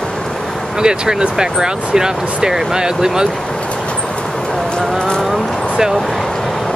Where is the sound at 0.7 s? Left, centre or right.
Centre.